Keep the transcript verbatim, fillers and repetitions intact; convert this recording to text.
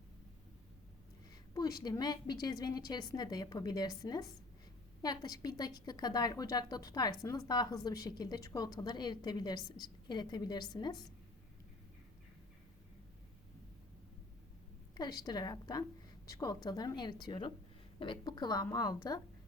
Bu işlemi bir cezvenin içerisinde de yapabilirsiniz. Yaklaşık bir dakika kadar ocakta tutarsanız daha hızlı bir şekilde çikolataları eritebilirsiniz. eritebilirsiniz. Karıştıraraktan çikolatalarımı eritiyorum. Evet, bu kıvamı aldı.